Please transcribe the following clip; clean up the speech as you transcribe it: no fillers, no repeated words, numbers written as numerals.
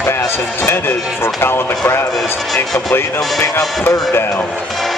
Pass intended for Colin McCrabb is incomplete. It'll bring up third down.